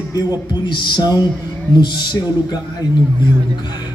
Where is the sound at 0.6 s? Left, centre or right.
Left.